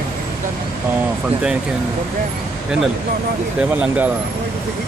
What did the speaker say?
Oh, from there can. Then that one langgar lah.